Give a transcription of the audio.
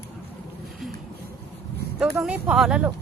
ดูตรงนี้พอแล้วลูก